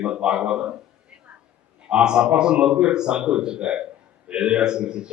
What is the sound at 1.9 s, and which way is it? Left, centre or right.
A man's voice, centre.